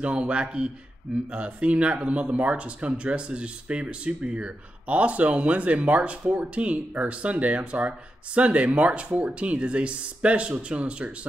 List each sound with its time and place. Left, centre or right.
0.0 s speech: right